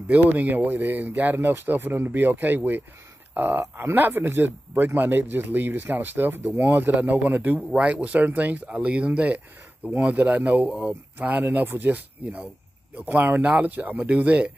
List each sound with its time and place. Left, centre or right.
0.1 s speech: right
8.6 s speech: centre